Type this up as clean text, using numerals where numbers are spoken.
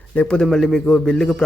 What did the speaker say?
లేకపోతే మళ్ళీ మీకు బిల్లుకు.